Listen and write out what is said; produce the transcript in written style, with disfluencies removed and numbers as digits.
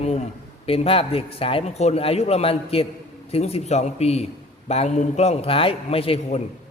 มุมเป็นภาพเด็กสายคนอายุประมาณ7 ถึง 12 ปี บางมุมกล้องคล้ายไม่ใช่คน